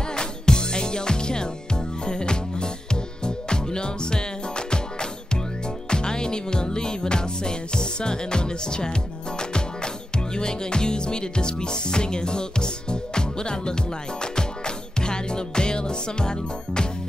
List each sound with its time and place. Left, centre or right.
0.1 s music: left
5.9 s music: left
10.1 s music: left
15.0 s music: left